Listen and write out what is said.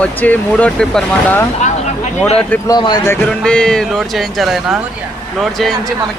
వచ్చి మూడో ట్రిప్ అనమాట. మూడో ట్రిప్లో మన దగ్గరుండి లోడ్ చేయించారు ఆయన. లోడ్ చేయించి మనకి.